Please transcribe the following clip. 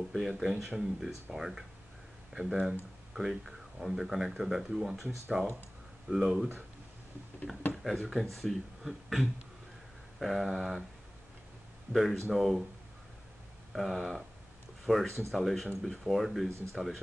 Pay attention in this part and then click on the connector that you want to install, load. As you can see, there is no first installations before. This installation.